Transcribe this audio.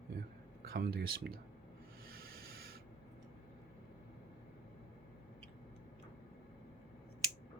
예, 가면 되겠습니다.